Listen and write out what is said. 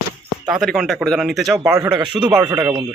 তাড়াতাড়ি কন্ট্যাক্ট করে যারা নিতে চাও, 1200 টাকা, শুধু 1200 টাকা বন্ধুরা।